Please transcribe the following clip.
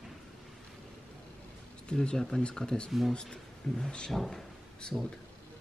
Still Japanese katana is most sharp sword.